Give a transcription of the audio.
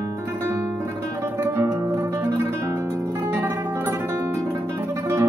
(no speech)